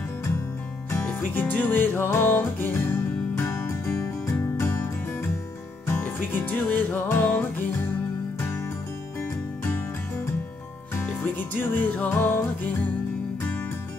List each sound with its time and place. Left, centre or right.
1.3 s music: left
6.0 s music: left
11.3 s music: left